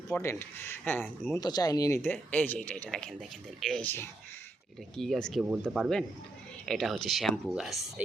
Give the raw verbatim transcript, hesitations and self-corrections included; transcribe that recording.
Important. হ্যাঁ, মন তো চায় নিয়ে নিতে। এই যে এটা, এটা দেখেন দেখেন দেখেন, এই যে এটা কী গাছ কেউ বলতে পারবেন? এটা হচ্ছে শ্যাম্পু গাছ।